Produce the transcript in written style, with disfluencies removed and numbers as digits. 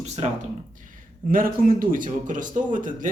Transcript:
Субстратом. Не рекомендується використовувати для